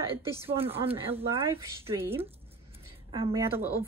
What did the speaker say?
This one on a live stream and we had a little